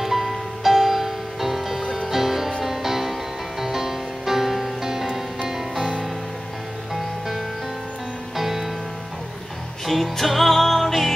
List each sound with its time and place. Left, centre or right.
0.0 s music: centre
5.4 s music: right
6.9 s music: centre
9.8 s music: centre